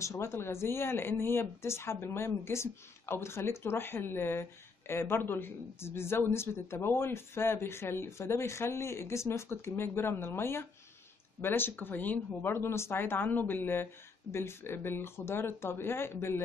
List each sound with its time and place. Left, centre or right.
0.0 s speech: left